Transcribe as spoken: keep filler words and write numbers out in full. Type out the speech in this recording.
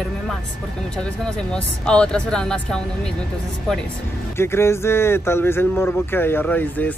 Más, porque muchas veces conocemos a otras personas más que a uno mismo, entonces por eso. ¿Qué crees de tal vez el morbo que hay a raíz de